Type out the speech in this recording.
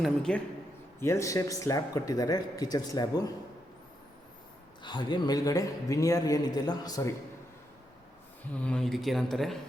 ನಮಗೆ L shape slab ಕೊಟ್ಟಿದ್ದಾರೆ, kitchen slab. ಹಾಗೆ ಮೇಲ್ಗಡೆ ವಿನಿಯರ್ ಏನಿದೆಯಲ್ಲ, ಸಾರಿ, ಇದಕ್ಕೇನಂತಾರೆ?